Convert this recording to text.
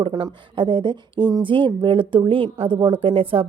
കൊടുക്കണം. അതായത് ഇഞ്ചിയും വെളുത്തുള്ളിയും അതുപോലെ തന്നെ.